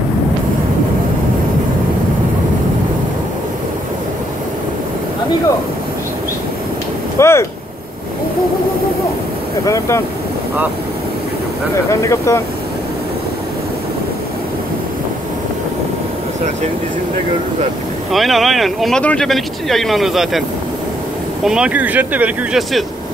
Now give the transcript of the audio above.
Amigo. Hey. Efendim kaptan. Ah. Efendim kaptan. Mesela senin dizini de görürüz artık. Aynen aynen. Onlardan önce benimki yayınlanır zaten. Onlarınki ücretli, benimki ücretsiz.